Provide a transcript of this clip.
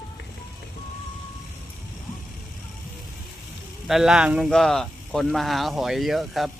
ด้านล่างนู่นก็คนมาหาหอยเยอะครับ